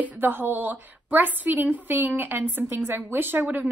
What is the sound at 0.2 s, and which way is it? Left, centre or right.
A woman's voice, right.